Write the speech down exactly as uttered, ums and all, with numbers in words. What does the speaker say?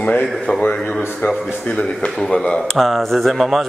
Made, אתה רואה Julius Craft Distillery כתוב על ה... אה, זה, זה ממש.